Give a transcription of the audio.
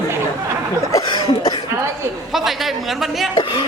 อะไรอีก เขาใส่ใจเหมือนวันเนี้ย